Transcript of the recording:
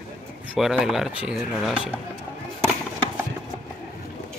Fuera del Archi, del Horacio.